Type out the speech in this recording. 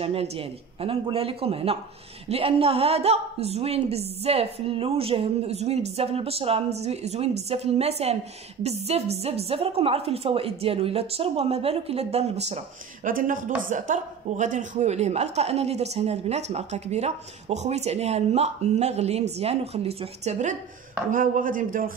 الجمال ديالي. أنا نقولها لكم هنا لأن هذا زوين بزاف للوجه، زوين بزاف للبشره، زوين بزاف للمسام، بزاف بزاف بزاف. راكم عارفين الفوائد ديالو، الا تشربوا ما بالك الا دار البشرة. غادي ناخذوا الزعتر وغادي نخويو عليه معلقه، أنا اللي درت هنا البنات معلقه كبيرة، وخويت عليها الماء مغلي مزيان وخليته حتى برد. وها هو غادي نبداو.